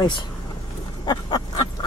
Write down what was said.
Nice.